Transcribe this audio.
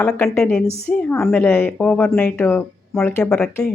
4 ಗಂಟೆ ನೆನೆಸಿ ಆಮೇಲೆ ಓವರ್ ನೈಟು ಮೊಳಕೆ ಬರೋಕ್ಕೆ.